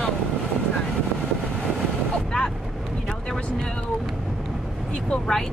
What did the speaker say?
Oh, that, you know, there was no equal rights.